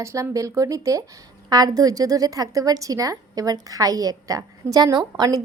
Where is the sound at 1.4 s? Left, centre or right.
Right.